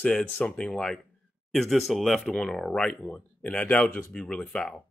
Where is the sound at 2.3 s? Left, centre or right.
Centre.